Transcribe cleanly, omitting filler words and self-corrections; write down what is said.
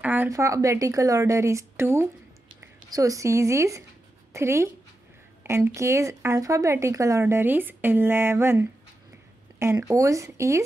Alphabetical order is 2, so C's is 3 and K's alphabetical order is 11 and O's is